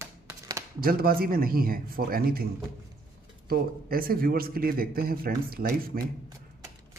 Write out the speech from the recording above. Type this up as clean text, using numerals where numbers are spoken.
जल्दबाजी में नहीं है फॉर एनीथिंग। तो ऐसे व्यूअर्स के लिए देखते हैं फ्रेंड्स, लाइफ में।